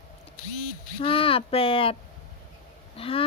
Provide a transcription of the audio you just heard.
58